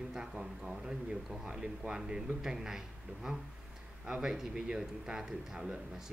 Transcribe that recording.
Chúng ta còn có rất nhiều câu hỏi liên quan đến bức tranh này, đúng không? Vậy thì bây giờ chúng ta thử thảo luận và.